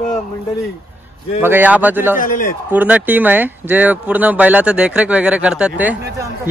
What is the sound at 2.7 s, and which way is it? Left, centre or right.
Speech, centre.